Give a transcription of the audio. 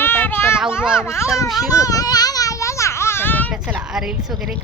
होत आहेत, पण आवरू आवरूस तर उशीर होतो. तर म्हटलं चला, रील्स वगैरे.